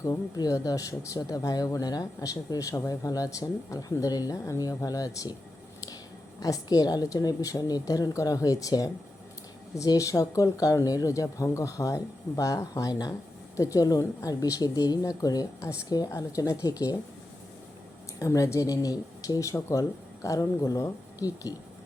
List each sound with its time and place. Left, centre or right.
0.0 s speech: left
6.4 s speech: left
12.9 s speech: left
13.6 s speech: left
16.0 s speech: left
18.2 s speech: left